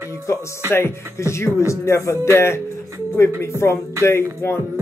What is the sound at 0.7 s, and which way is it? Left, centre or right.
Speech, left.